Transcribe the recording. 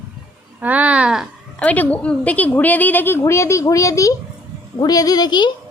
হ্যাঁ, আমি একটু দেখি ঘুরিয়ে দিই, দেখি ঘুরিয়ে দিই, ঘুরিয়ে দিই, ঘুরিয়ে দিই দেখি।